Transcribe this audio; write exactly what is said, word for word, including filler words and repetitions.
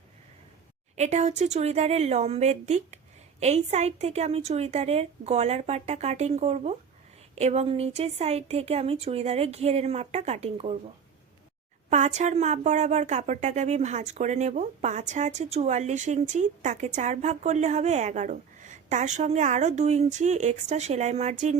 এটা হচ্ছে চুড়িদারের লম্বের দিক। এই সাইড থেকে আমি চুড়িদারের গলার পাটটা কাটিং করব এবং নিচের সাইড থেকে আমি চুড়িদারের ঘেরের মাপটা কাটিং করব। পাছার মাপ বরাবর কাপড়টাকে আমি ভাঁজ করে নেব। পাছা আছে চুয়াল্লিশ ইঞ্চি, তাকে চার ভাগ করলে হবে এগারো। তার সঙ্গে আরও দুই ইঞ্চি এক্সট্রা সেলাই মার্জিন।